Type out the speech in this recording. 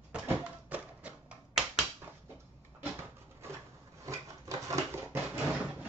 (no speech)